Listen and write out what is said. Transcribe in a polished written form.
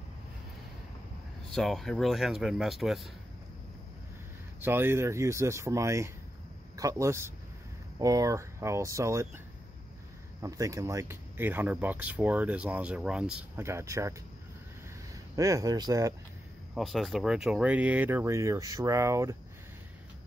So it really hasn't been messed with. So I'll either use this for my Cutlass or I will sell it. I'm thinking like 800 bucks for it as long as it runs. I gotta check. But yeah, there's that. Also has the original radiator, radiator shroud.